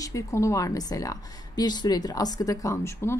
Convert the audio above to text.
Bir konu var mesela. Bir süredir askıda kalmış bunun.